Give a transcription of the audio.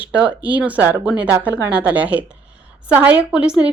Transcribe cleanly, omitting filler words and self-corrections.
E नुसार गुन्हे दाखल करण्यात आले आहेत. सहाय्यक पोलीस निरीक्षक.